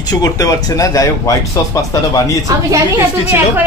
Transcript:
কিছু করতে পারছে না। যাই হোক, হোয়াইট সস পাস্তাটা বানিয়েছে, খুবই টেস্টি ছিল।